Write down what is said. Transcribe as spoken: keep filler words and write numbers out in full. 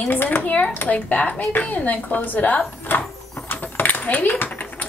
In here, like that maybe, and then close it up. Maybe?